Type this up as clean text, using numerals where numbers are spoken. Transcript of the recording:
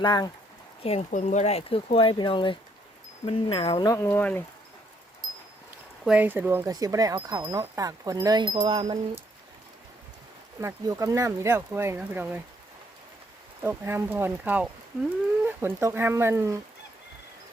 ล่างแข่งฝนบ่ได้คือควายพี่น้องเลย มันหนาวเนาะงัวนี่ ควายสะดวกก็สิบ่ได้เอาเข่าเนาะตากฝนเลย เพราะว่ามัน มักอยู่กับน้ำอยู่แล้วควายเนาะพี่น้องเลย ตกห้ามพรเข้า ฝนตกห้ามมัน